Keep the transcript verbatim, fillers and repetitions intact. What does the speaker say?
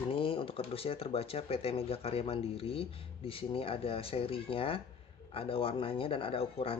Ini untuk kardusnya terbaca P T Mega Karya Mandiri. Di sini ada serinya, ada warnanya, dan ada ukuran.